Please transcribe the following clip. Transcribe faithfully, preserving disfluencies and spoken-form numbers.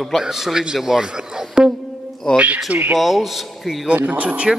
The black cylinder one. Or the two balls. Can you go up and touch him?